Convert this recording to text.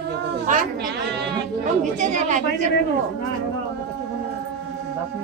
भिचेर।